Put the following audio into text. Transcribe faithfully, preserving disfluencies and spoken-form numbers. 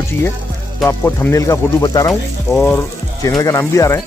चाहिए तो आपको थंबनेल का फोटो बता रहा हूँ और चैनल का नाम भी आ रहा है।